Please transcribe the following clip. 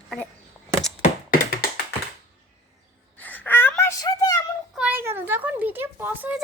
আরে, আমার সাথে এমন করে কেন? যখন ভিডিও পজ হয়ে।